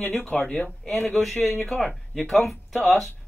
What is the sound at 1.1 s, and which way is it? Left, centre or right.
Speech, centre.